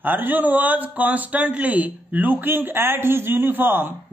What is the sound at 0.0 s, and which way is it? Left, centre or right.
A man's voice, right.